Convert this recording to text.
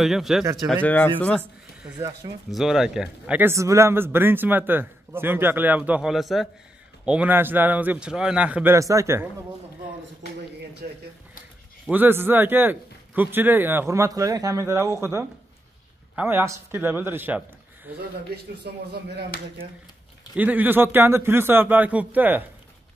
Alaykum, shef. Charchamayapsizmi? Siz yaxshimi? Zo'r aka. Aka, siz bilan biz birinchi marta syomka qilyapmiz, xudo xolasa. Obunachilarimizga chiroyli narx qilib berasiz aka. Bo'ldi, bo'ldi, xudo xolasa qo'ldan kelgancha aka. O'zi sizni aka ko'pchilik hurmat qiladigan kommentariyalar o'qidim. Hamma yaxshi fikrlar bildirishyapti. Bozordan 5-4 so'm arzon beramiz aka. Endi uyda sotganda plyus taraflari ko'pda.